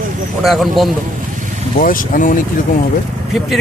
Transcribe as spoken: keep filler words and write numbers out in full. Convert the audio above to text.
ওটা এখন বন্ধ। বয়স আনুমানিক কীরকম হবে? ফিফটির।